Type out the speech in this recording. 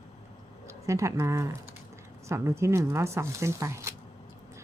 เส้นถัดมา สอดรูที่1ลอด2เส้นไป